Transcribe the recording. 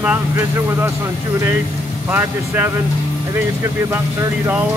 Come out and visit with us on June 8th, 5 to 7. I think it's going to be about $30.